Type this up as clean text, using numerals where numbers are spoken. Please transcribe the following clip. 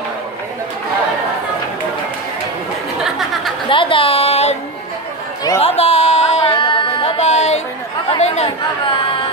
Dadan! Bye-bye! Bye-bye! Bye-bye na. Bye-bye.